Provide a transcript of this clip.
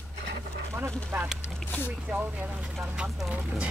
One of them's about 2 weeks old, the other one's about a month old.